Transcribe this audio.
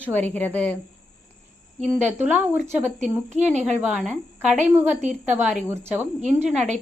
வருகிறது. இந்த துலா உற்சவத்தின் முக்கிய நிகழ்வான கடைமுக தீர்த்தவாரி உற்சவம் இன்று.